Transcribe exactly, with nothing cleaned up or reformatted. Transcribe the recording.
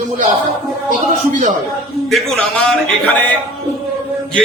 তৃণমূলে আসা কতটা সুবিধা হবে? দেখুন, আমার এখানে যে